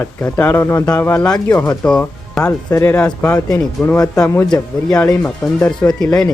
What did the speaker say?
ઘટાડો નોંધાવા લાગ્યો હતો. હાલ સરેરાશ ભાવ તેની ગુણવત્તા મુજબ વરિયાળીમાં 1500થી લઈને